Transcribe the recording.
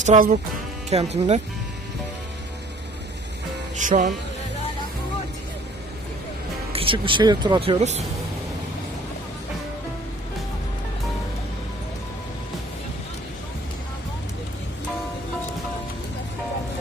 Strasbourg kentinde. Şu an küçük bir şehir tur atıyoruz.